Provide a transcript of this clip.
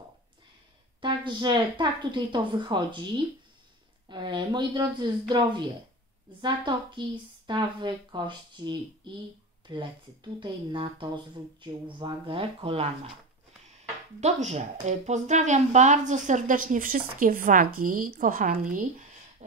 Także tak tutaj to wychodzi. Moi drodzy, zdrowie, zatoki, stawy, kości i plecy. Tutaj na to zwróćcie uwagę, kolana. Dobrze, pozdrawiam bardzo serdecznie wszystkie wagi, kochani.